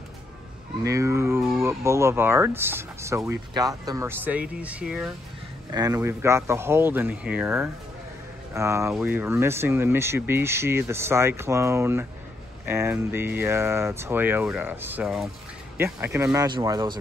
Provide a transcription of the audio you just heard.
New Boulevards. So we've got the Mercedes here and we've got the Holden here. We were missing the Mitsubishi, the Syclone, and the Toyota. So yeah, I can imagine why those are